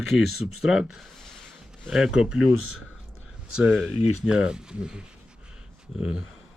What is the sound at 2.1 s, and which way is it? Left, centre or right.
Speech, centre.